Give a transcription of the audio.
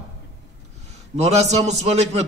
Но не само свалихме.